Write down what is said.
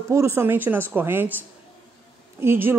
Puro somente nas correntes e